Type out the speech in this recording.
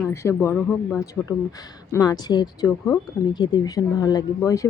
আর সে বড় হোক বা ছোট মাছের চোখ হোক, আমি খেতে ভীষণ ভালো লাগে। বয়সে।